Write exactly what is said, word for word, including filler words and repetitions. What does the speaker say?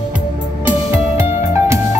(no speech)